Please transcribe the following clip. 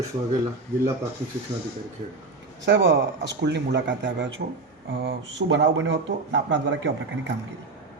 વાઘેલા, જિલ્લા પ્રાથમિક શિક્ષણ અધિકારી, ખેડા. સાહેબ, આ સ્કૂલની મુલાકાતે આવ્યા છો, શું બનાવ બન્યો હતો અને આપના દ્વારા કેવા પ્રકારની કામગીરી?